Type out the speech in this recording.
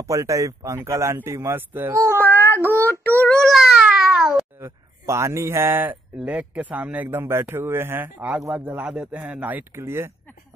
Couple type uncle aunty मस्त। पानी है, लेक के सामने एकदम बैठे हुए हैं, आग वाग जला देते हैं नाइट के लिए।